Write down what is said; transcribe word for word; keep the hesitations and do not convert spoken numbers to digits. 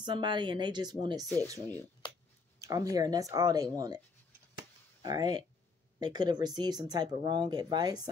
Somebody and they just wanted sex from you. I'm here and that's all they wanted. All right. They could have received some type of wrong advice.